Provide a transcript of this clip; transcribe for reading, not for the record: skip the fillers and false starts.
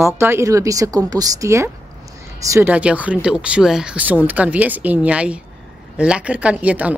Maak daai aerobiese kompostee sodat jou groente ook so gesond kan wees en jy lekker kan eet aan.